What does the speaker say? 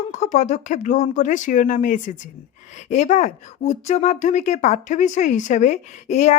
অসংখ্য পদক্ষেপ গ্রহণ করে শিরোনামে এসেছেন। এবার উচ্চ মাধ্যমিকে পাঠ্য বিষয় হিসেবে।